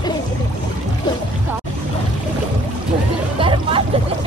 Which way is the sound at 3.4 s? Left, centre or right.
Centre.